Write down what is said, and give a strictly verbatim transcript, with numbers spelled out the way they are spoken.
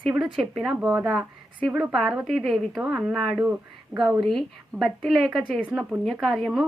శివుడు చెప్పిన బోధ. శివుడు పార్వతీదేవితో అన్నాడు, గౌరీ, భక్తి లేక చేసిన పుణ్యకార్యము.